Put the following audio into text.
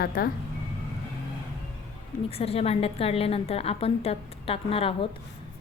आता मिक्सरच्या भांड्यात काढल्यानंतर आपण त्यात टाकणार आहोत.